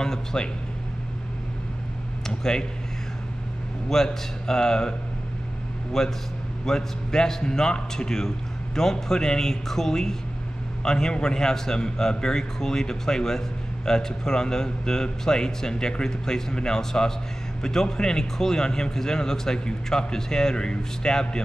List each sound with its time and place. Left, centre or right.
0.0 s a man's voice: centre
2.2 s speech: centre
3.9 s a man's voice: centre
6.0 s a man's voice: centre